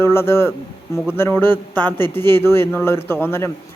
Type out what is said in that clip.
മുകുന്ദനോട് താൻ തെറ്റ് ചെയ്തു എന്നുള്ളൊരു തോന്നലും.